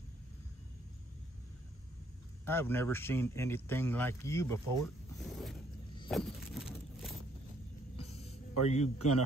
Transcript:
I've never seen anything like you before. Are you gonna